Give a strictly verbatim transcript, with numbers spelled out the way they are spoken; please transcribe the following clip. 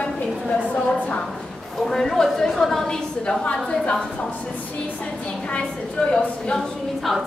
瓶子的收藏，我们如果追溯到历史的话，最早是从十七世纪开始就有使用薰衣草。